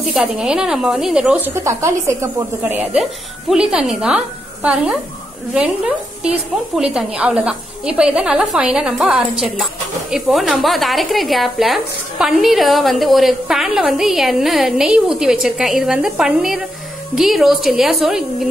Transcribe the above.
ஊற்றிக்காதீங்க, ஏன்னா நம்ம வந்து இந்த ரோஸ்ட்டுக்கு தக்காளி சேர்க்க போகிறது கிடையாது, புளி தண்ணி தான். பாருங்க, 2 டீஸ்பூன் புளி தண்ணி, அவ்வளோதான். இப்போ இதை நல்லா ஃபைனாக நம்ம அரைச்சிடலாம். இப்போ நம்ம அதை அரைக்கிற கேப்ல பன்னீரை வந்து ஒரு பேன்ல வந்து எண்ணெய் நெய் ஊற்றி வச்சிருக்கேன். இது வந்து பன்னீர் கீ ரோஸ்ட் இல்லையா, ஸோ